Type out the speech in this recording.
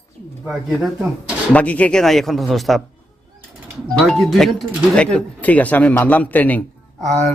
বাকিটা তো বাকি কে কে নাই এখন পর্যন্ত স্টাফ? বাকি দুজন। ঠিক আছে, আমি মানলাম ট্রেনিং। আর।